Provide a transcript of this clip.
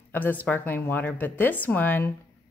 of the sparkling water, but this one